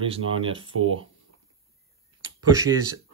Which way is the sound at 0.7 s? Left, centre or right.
Right.